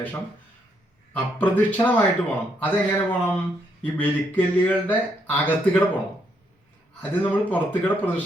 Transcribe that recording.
ശേഷം അപ്രദക്ഷിണമായിട്ട് പോകണം. അതെങ്ങനെ പോകണം? ഈ ബലിക്കല്ലുകളുടെ അകത്തുകൂടെ പോകണം. ആദ്യം നമ്മൾ പുറത്തുകൂടെ.